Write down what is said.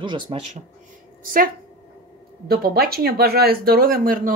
Дуже смачно. Все. До побачення. Бажаю здоров'я, мирного.